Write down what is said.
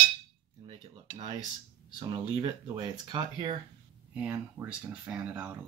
and make it look nice. So I'm gonna leave it the way it's cut here, and we're just gonna fan it out a little.